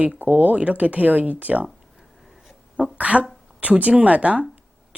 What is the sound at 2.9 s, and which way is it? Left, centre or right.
Speech, right.